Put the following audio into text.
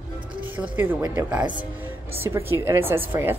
You can look through the window, guys. Super cute. And it says France.